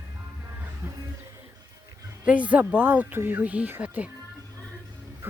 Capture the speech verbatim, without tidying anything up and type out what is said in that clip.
Десь за Балтою їхати.